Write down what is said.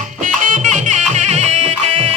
(no speech)